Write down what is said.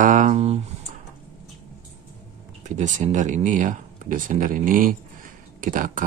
Video sender ini ya, video sender ini kita akan